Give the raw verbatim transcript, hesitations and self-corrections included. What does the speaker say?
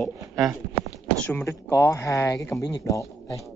Ha. Summarit có hai cái cảm biến nhiệt độ đây.